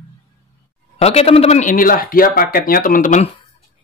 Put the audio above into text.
Oke teman-teman, inilah dia paketnya teman-teman.